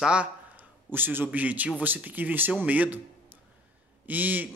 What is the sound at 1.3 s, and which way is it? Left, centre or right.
Speech, right.